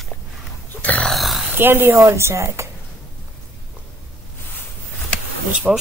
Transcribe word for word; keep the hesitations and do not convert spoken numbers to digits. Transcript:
Candy heart attack. You're supposed